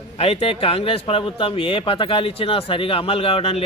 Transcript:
అయితే కాంగ్రెస్ ప్రభుత్వం ఏ పథకాలు ఇచ్చినా సరిగా అమలు కావడం లేదు.